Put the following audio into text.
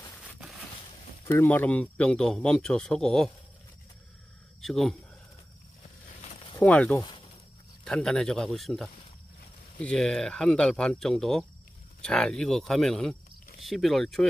불마름병도 멈춰서고 지금 콩알도 단단해져 가고 있습니다. 이제 한 달 반 정도 잘 익어 가면은 11월 초에.